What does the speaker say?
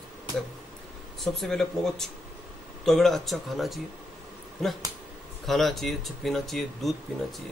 देखो, सबसे पहले अपनों को तगड़ा अच्छा खाना चाहिए, है ना, खाना चाहिए, अच्छा पीना चाहिए, दूध पीना चाहिए।